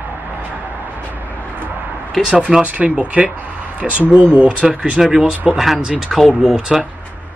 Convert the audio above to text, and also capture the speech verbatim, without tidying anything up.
Get yourself a nice clean bucket, get some warm water, because nobody wants to put their hands into cold water.